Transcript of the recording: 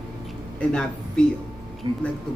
And I feel like the